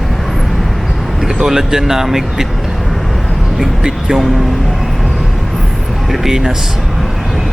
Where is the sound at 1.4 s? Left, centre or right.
Centre.